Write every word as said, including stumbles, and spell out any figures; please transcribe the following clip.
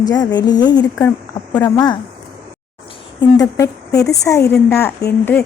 வெளியே இருக்கணும் அப்புறமா. இந்த பெட் பெருசா இருந்தா என்று.